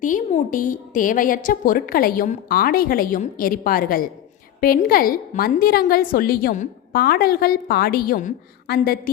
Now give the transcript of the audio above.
தீ மூட்டி தேவையற்ற பொருட்களையும் ஆடைகளையும் எரிப்பார்கள். பெண்கள் மந்திரங்கள் சொல்லியும் பாடல்கள் பாடியும் அந்த.